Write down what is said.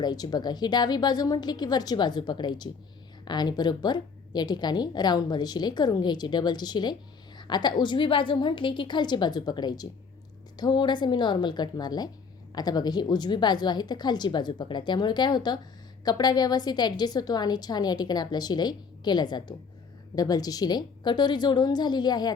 जोडायची. बघा, ही डावी बाजू म्हटली की वरची बाजू पकडायची आणि बरोबर या ठिकाणी राऊंडमध्ये शिलाई करून घ्यायची, डबलची शिलाई. आता उजवी बाजू म्हटली की खालची बाजू पकडायची. थोडासा मी नॉर्मल कट मारला आहे. आता बघा, ही उजवी बाजू आहे तर खालची बाजू पकडा. त्यामुळे काय होतं, कपडा व्यवस्थित ॲडजस्ट होतो आणि छान या ठिकाणी आपला शिलाई केला जातो. डबलची शिलाई कटोरी जोडून झालेली आहे.